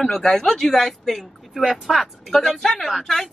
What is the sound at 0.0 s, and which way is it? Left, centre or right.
Speech, centre.